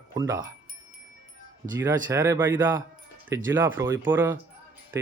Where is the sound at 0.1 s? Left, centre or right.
Centre.